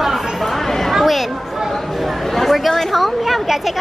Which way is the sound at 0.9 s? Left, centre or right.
Centre.